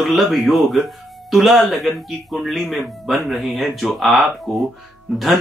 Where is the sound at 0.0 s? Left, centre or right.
Centre.